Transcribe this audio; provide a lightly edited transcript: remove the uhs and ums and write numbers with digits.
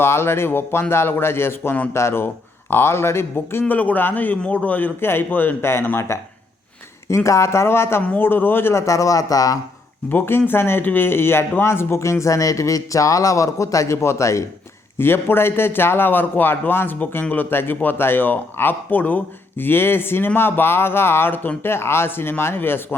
Already ఒప్పందాలు కూడా చేసుకొని ఉంటారు. ఆల్రెడీ బుకింగ్లు కూడాను ఈ 3 రోజులకి అయిపోయి ఉంటాయన్నమాట. ఇంకా ఆ తర్వాత 3 రోజుల తర్వాత బుకింగ్స్ అనేటివి, ఈ అడ్వాన్స్ బుకింగ్స్ అనేటివి చాలా వరకు తగ్గిపోతాయి. ఎప్పుడైతే చాలా వరకు అడ్వాన్స్ బుకింగ్లు తగ్గిపోతాయో అప్పుడు ఏ సినిమా బాగా ఆడుతుంటే ఆ సినిమాని వేసుకొని.